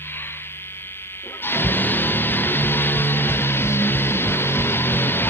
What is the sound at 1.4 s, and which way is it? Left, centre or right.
Music, left.